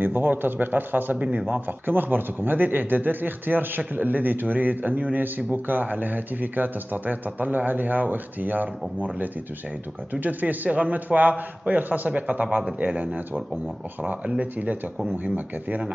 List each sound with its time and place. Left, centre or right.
0.0 s speech: right
1.1 s speech: right
1.5 s speech: right
14.4 s speech: right